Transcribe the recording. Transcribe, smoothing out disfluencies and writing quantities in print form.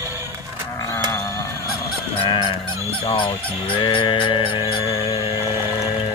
Nah, ni kau ciwe.